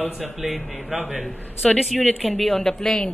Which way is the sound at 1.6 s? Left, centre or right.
Centre.